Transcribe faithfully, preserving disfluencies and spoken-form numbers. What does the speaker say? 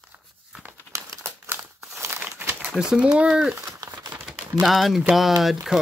There's some more non-god cards.